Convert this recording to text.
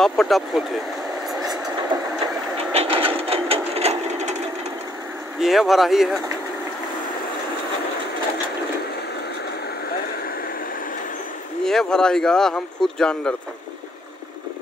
टप टप होथे। ये भराही है, ये भराही गा, हम खुद जान डरथन।